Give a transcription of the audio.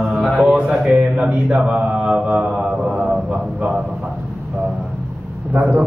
Cosa che nella vita va fatta. Tanto.